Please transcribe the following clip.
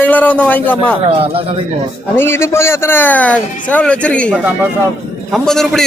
ரெகுலராக வந்து வாங்கிக்கலாமா? நீங்க இது போக எத்தனை சேவல் வச்சிருக்கீங்க? 50 உருப்படி.